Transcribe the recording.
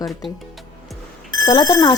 करते. चला तर.